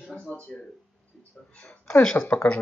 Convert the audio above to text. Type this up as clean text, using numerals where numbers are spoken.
Да я сейчас покажу.